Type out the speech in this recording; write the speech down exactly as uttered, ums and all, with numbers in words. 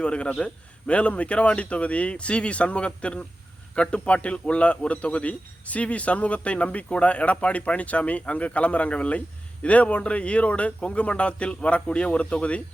வருகிறது. மேலும் விக்கிரவாண்டி தொகுதி சி வி சண்முகத்தின் கட்டுப்பாட்டில் உள்ள ஒரு தொகுதி. சி வி சண்முகத்தை நம்பி கூட எடப்பாடி பழனிசாமி அங்கு களமிறங்கவில்லை. இதேபோன்று ஈரோடு கொங்கு மண்டலத்தில் வரக்கூடிய ஒரு தொகுதி.